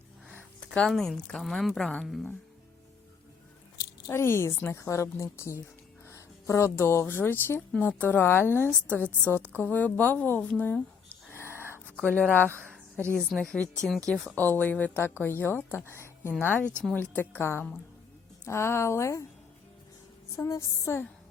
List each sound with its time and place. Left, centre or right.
0.3 s speech: centre
4.1 s a woman's voice: left
10.8 s a sound: centre
11.3 s a sound: left
11.9 s speech: centre
12.3 s a woman's voice: left
13.1 s speech: centre
14.3 s a woman's voice: left
20.3 s a woman's voice: left